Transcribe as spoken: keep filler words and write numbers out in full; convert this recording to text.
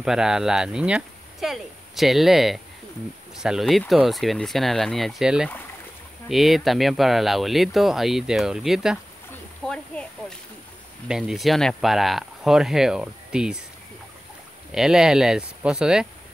Para la niña Chele. Chele. Saluditos y bendiciones a la niña Chele. Y también para el abuelito ahí de Olguita. Sí, Jorge Ortiz. Bendiciones para Jorge Ortiz. Sí. Él es el esposo de.